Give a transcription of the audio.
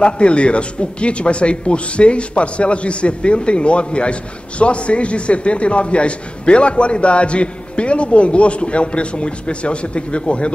Prateleiras. O kit vai sair por 6 parcelas de R$ 79. Só 6 de R$ 79. Pela qualidade, pelo bom gosto, é um preço muito especial. Você tem que ver correndo.